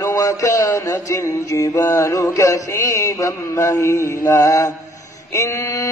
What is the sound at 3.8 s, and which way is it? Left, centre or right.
Mantra, left.